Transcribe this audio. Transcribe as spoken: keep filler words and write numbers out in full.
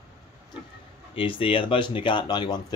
Is the, uh, the Mosin Nagant ninety-one.